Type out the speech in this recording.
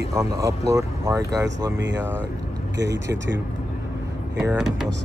On the upload. All right, guys, let me get AT&T here. Let's